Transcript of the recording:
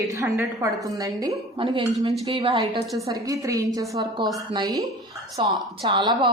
800 పడుతుందండి. మనకి ఇంచుమించుగా ఇవి హైట్ వచ్చేసరికి 3 ఇంచెస్ వరకు వస్తున్నాయి. సో చాలా బాగుంది.